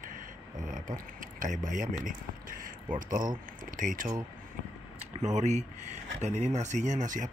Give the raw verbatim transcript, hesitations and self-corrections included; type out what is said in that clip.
Uh, apa? Kayak bayam ya nih. Wortel, potato, nori, dan ini nasinya nasi apa?